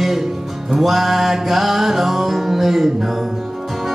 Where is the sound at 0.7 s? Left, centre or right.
Centre.